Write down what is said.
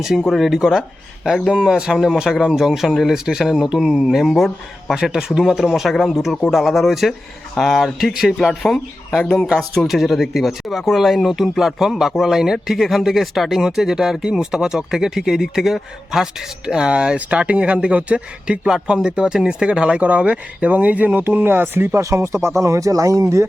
Finishing করে ready করা। একদম সামনে মশাগ্রাম জংশন রেল স্টেশনের নতুন নেম বোর্ড, পাশেরটা শুধুমাত্র মশাগ্রাম, দুটোর কোড আলাদা রয়েছে। আর ঠিক সেই প্ল্যাটফর্ম একদম কাজ চলছে যেটা দেখতেই পাচ্ছি। বাঁকুড়া লাইন নতুন প্ল্যাটফর্ম, বাঁকুড়া লাইনের ঠিক এখান থেকে স্টার্টিং হচ্ছে, যেটা আর কি মুস্তাফা চক থেকে ঠিক এই দিক থেকে ফার্স্ট স্টার্টিং এখান থেকে হচ্ছে। ঠিক প্ল্যাটফর্ম দেখতে পাচ্ছেন নিচ থেকে ঢালাই করা হবে। এবং এই যে নতুন স্লিপার সমস্ত পাতানো হয়েছে লাইন দিয়ে।